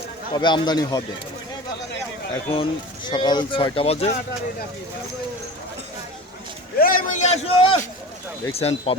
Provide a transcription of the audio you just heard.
তবে আমদানি হবে। এখন সকাল 6টা বাজে। দেখছেন।